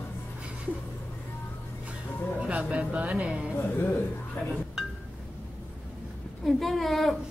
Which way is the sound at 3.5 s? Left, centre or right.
Left.